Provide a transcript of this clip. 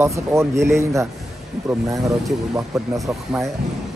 បងប្អូននិយាយលេងថាព្រមណាងរកជួបរបស់ពិតនៅស្រុកខ្មែរ។